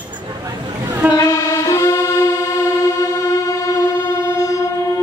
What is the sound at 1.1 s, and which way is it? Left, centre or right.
Saxophone, left.